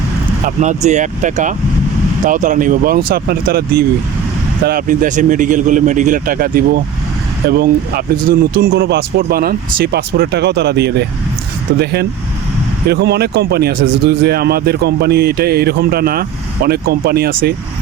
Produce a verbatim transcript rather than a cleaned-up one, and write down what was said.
আপনার যে এক টাকা তাও তারা নেবে, বরঞ্চ আপনার তারা দিবে। তারা আপনি দেশে মেডিকেল করলে মেডিকেলের টাকা দিব এবং আপনি যদি নতুন কোনো পাসপোর্ট বানান, সেই পাসপোর্টের টাকাও তারা দিয়ে দেয়। তো দেখেন, এরকম অনেক কোম্পানি আছে, শুধু যে আমাদের কোম্পানি এটা এইরকমটা না, অনেক কোম্পানি আছে।